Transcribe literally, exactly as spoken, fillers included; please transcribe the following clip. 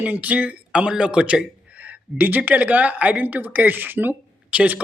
నుంచి అమల్లోకి వచ్చాయి. డిజిటల్గా ఐడెంటిఫికేషన్ చేసుకో.